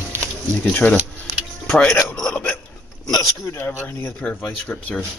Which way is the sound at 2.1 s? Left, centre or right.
Centre.